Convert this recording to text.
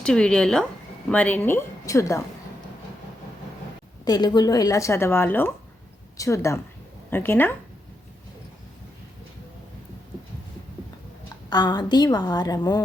Next వీడియోలో మరిన్ని చూద్దాం. తెలుగులో ఎలా చదవాలో చూద్దాం. ఓకేనా? ఆదివారము.